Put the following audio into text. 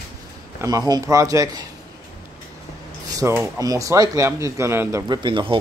at my home project. So most likely I'm just gonna end up ripping the whole